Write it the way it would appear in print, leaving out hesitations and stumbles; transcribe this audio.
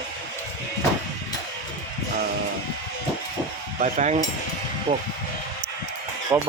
ใบแฟง พวก